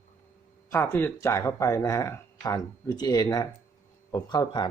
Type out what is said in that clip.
ภาพที่จะจ่ายเข้าไปนะฮะผ่าน VGA นะฮะ ผมเข้าผ่าน